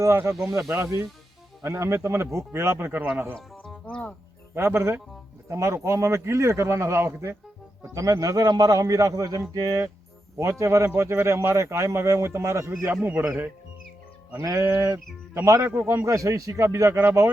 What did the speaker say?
આખા ગામના ભેળાથી અને અમે તમને ભૂખ ભેળા પણ કરવાના છો. બરાબર છે? તમારું કામ અમે ક્લિયર કરવાના છે આ વખતે. તમે નજર અમારા હમી રાખો, જેમ કે પહોંચે વરે પહોંચે વરે અમારે કાયમ હવે હું તમારા સુધી આવવું પડે છે. અને તમારે કોઈ કામ કાંઈ સહી સિક્કા બીજા કરાવવા હોય.